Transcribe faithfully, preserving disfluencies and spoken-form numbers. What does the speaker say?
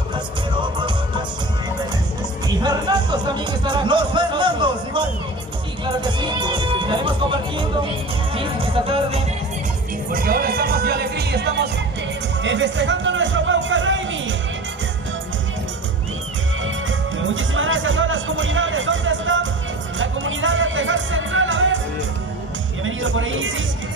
Y Fernandos también estará. Los Fernandos, igual. Sí, claro que sí. Estaremos compartiendo, sí, esta tarde, porque ahora estamos de alegría, estamos eh, festejando nuestro Pawkar Raymi. Muchísimas gracias a todas las comunidades. ¿Dónde está la comunidad de Tejar Central? A ver. Bienvenido por ahí, sí.